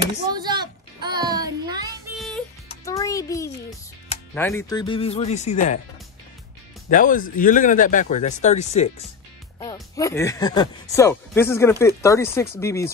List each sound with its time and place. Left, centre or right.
0.3 s child singing: centre
2.1 s music: centre
4.3 s speech: centre
6.9 s speech: left
9.6 s speech: centre